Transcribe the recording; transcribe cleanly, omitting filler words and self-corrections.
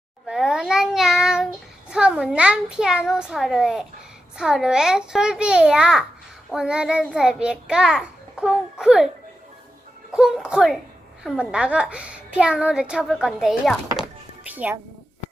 여러분 안녕. 서문남 피아노 서로의 솔비예요. 오늘은 제비가 콩쿨 한번 나가 피아노를 쳐볼 건데요. 피아노.